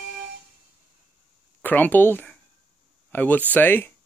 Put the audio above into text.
Crumpled, I would say.